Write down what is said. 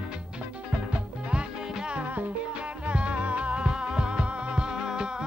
La ilaha illallah.